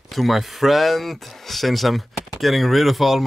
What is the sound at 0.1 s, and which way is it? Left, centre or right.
Speech, centre.